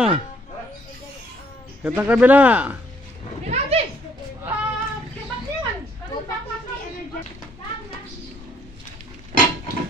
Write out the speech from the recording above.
Ketang kabila.